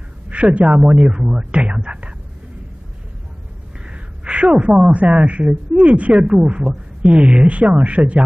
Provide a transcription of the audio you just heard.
释迦牟尼佛这样赞叹。十方三世一切诸佛也向释迦。